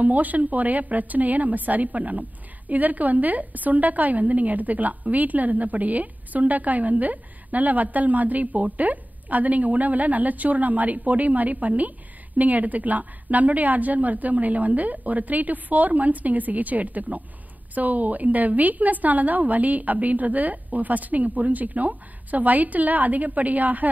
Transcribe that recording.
Motion போகிற பிரச்சனையை நம்ம சரி பண்ணணும். இதற்கு வந்து சுண்டைக்காய் வந்து நீங்கள் எடுத்துக்கலாம். வீட்டில் இருந்தபடியே சுண்டைக்காய் வந்து நல்ல வத்தல் மாதிரி போட்டு அதை நீங்கள் உணவில் நல்ல சூர்ணம் மாதிரி பொடி மாதிரி பண்ணி நீங்கள் எடுத்துக்கலாம். நம்மளுடைய ஆர்ஜர் மருத்துவமனையில் வந்து ஒரு 3 to 4 months நீங்கள் சிகிச்சை எடுத்துக்கணும். ஸோ இந்த வீக்னஸ்னால தான் வலி அப்படின்றது ஃபஸ்ட்டு நீங்கள் புரிஞ்சிக்கணும். ஸோ வயிற்றில் அதிகப்படியாக